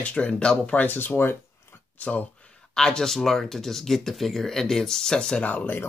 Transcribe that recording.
Extra and double prices for it. So I just learned to just get the figure and then suss it out later.